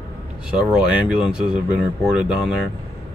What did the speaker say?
Several ambulances have been reported down there.